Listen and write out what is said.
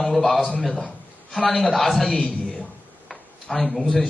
막아섭니다. 하나님과 나 사이의 일이에요. 하나님 용서해.